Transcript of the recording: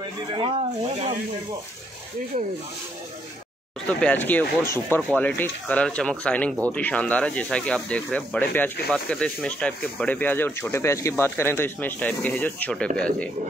दोस्तों प्याज की एक और super quality, colour चमक शाइनिंग बहुत ही शानदार है, जैसा कि आप देख रहे हैं। बड़े प्याज की बात करते हैं इसमें इस टाइप के बड़े प्याज है और छोटे प्याज की बात करें तो इसमें इस टाइप के है जो छोटे प्याज है।